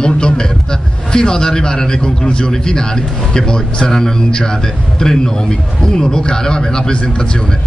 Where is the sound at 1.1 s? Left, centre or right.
Left.